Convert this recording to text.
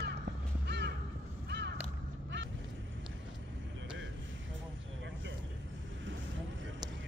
세 번째.